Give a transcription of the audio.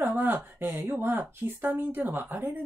らは、要はヒスタミンっていうのはアレル